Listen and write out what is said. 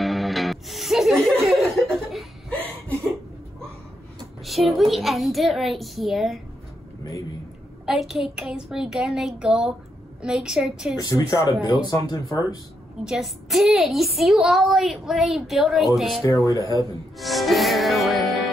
Should we end it right here? Maybe. Okay, guys, we're gonna go. Make sure to Should we try to build something first? You just did. You see all like what I built right there. The stairway to heaven. Stairway.